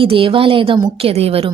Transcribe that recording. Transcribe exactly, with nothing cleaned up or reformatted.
ಈ ದೇವಾಲಯದ ಮುಖ್ಯ ದೇವರು.